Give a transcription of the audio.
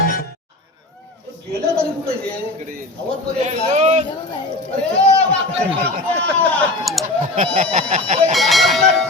गेलं तरी कुठे हे? आवाज पण येत नाही. अरे वाकड्या, वाकड्या. अरे,